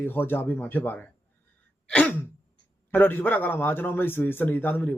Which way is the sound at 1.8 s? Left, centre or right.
Centre.